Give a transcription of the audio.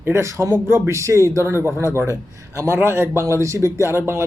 এটা সমগ্র বিশ্বে এই ধরনের ঘটনা ঘটে। আমরা এক বাংলাদেশি ব্যক্তি আরেক।